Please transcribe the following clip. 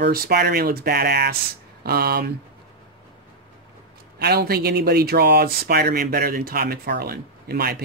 Spider-Man looks badass. I don't think anybody draws Spider-Man better than Todd McFarlane, in my opinion.